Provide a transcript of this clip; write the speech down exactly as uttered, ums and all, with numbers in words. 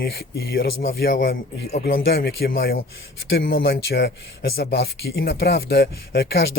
I rozmawiałem i oglądałem, jakie mają w tym momencie zabawki i naprawdę każda